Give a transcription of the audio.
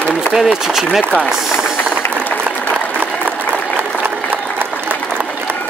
Con ustedes, Chichimecas.